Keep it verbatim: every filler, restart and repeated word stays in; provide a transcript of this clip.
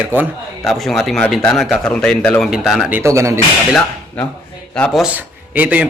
Aircon. Tapos yung ating mga bintana, nagkakaroon tayo ng dalawang bintana dito, ganun din sa kabila, no? Tapos ito yung